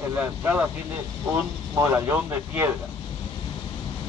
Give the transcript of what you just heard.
En la entrada tiene un murallón de piedra.